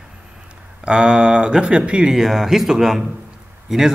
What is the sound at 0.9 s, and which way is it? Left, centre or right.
Speech, centre.